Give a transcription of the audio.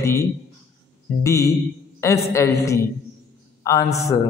D. SLT. Answer.